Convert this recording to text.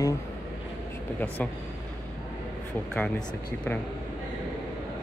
Deixa eu pegar só, focar nesse aqui pra...